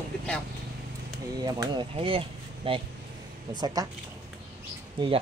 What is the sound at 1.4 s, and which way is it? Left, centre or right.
Speech, centre.